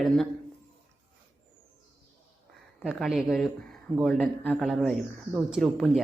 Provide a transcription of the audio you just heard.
കിടന്ന് തക്കാളിയൊക്കെ ഒരു ഗോൾഡൻ ആ കളർ വരും. അപ്പോൾ ഇച്ചിരി ഉപ്പും.